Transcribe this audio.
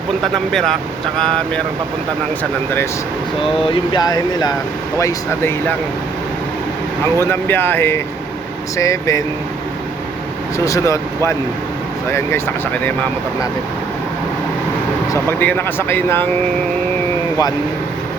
Papunta ng Virac, tsaka meron papunta ng San Andres. So, yung biyahe nila, twice a day lang. Ang unang biyahe, 7, susunod, 1. So, ayan guys, nakasakay na yung mga motor natin. So, pag di ka nakasakay ng 1,